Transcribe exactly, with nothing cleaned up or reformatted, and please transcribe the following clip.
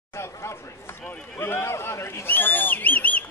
South Conference. We will now honor each Spartan senior.